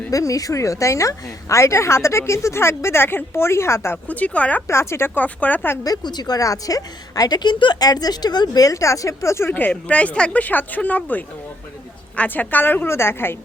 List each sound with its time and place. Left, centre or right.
0.1 s a woman's voice: left
4.1 s speech: left
4.7 s speech: left
5.1 s speech: left
5.8 s a woman's voice: left
9.5 s speech: left